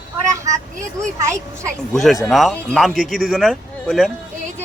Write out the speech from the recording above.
ওরা হাত দিয়ে দুই ভাই ঘুষাইছে। ঘুষাইছে না? নাম কি কি দুজনের বললেন? এই যে।